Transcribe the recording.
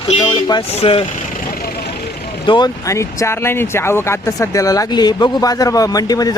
जवळपास दोन आणि चार लाईनीची आवक आता सध्याला लागली. बघू बाजार मंडीमध्ये.